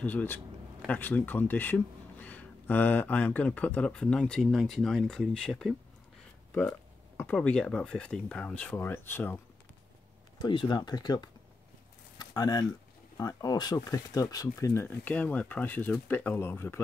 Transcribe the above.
Because of its excellent condition. I am going to put that up for 19.99 including shipping, but I'll probably get about £15 for it, so pleased with that pickup. And then I also picked up something that, again, where prices are a bit all over the place.